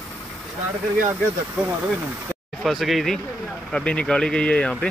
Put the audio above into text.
Start करके आगे धक्को मारो इन्हें। फंस गई थी, अभी निकाली गई है यहाँ पे।